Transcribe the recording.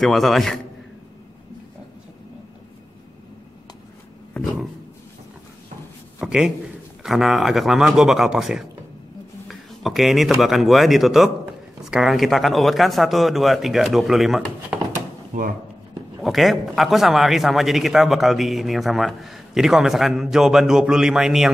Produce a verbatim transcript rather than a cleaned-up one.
Itu masalahnya. Aduh. Oke, karena agak lama gue bakal pause ya. Oke, ini tebakan gue ditutup. Sekarang kita akan urutkan satu, dua, tiga, dua puluh lima. Wah. Oke, aku sama Ari sama, jadi kita bakal di ini yang sama. Jadi kalau misalkan jawaban dua puluh lima ini yang